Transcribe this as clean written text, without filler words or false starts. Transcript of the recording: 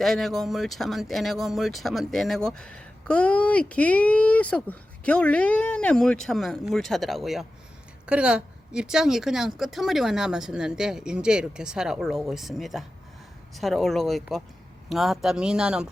떼내고 물 차면 떼내고 물 차면 떼내고 거의 계속 겨울 내내 물 차면 물 차더라고요. 그러니까 잎장이 그냥 끄트머리만 남았었는데 이제 이렇게 살아 올라오고 있습니다. 살아 올라오고 있고, 아따 미나는.